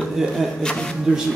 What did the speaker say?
There's